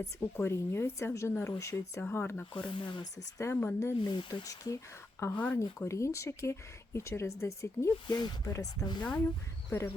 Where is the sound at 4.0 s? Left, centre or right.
Left.